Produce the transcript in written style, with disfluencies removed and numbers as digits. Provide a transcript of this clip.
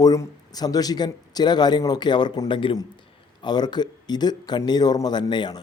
അപ്പോഴും സന്തോഷിക്കാൻ ചില കാര്യങ്ങളൊക്കെ അവർക്കുണ്ടെങ്കിലും അവർക്ക് ഇത് കണ്ണീരോർമ്മ തന്നെയാണ്.